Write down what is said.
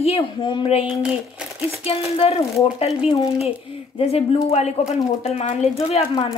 ये होम रहेंगे, इसके अंदर होटल भी होंगे, जैसे ब्लू वाले को अपन होटल मान ले, जो भी आप मानना।